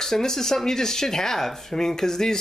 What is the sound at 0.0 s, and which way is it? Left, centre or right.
Speech, centre.